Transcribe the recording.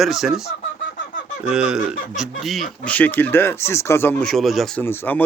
Verirseniz ciddi bir şekilde siz kazanmış olacaksınız. Ama